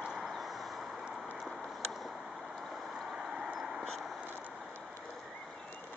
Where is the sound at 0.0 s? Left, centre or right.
Centre.